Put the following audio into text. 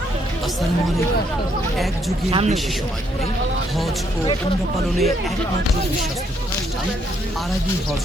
আসসালামু আলাইকুম। এক যুগের বেশি সময় ধরে হজ ও উমরা পালনে একমাত্র বিশ্বস্ত প্রতিষ্ঠান আরাবি হজ।